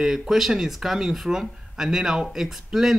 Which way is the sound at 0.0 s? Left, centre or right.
Centre.